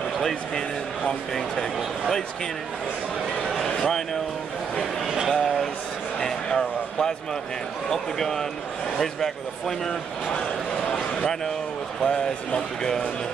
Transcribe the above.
Blaze Cannon, Long Fang Table, Blaze Cannon, Rhino, Plaz, and Plasma and Ultigun, Razorback with a Flamer, Rhino with Plaz and Ultigun,